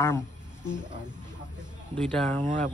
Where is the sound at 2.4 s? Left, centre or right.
Right.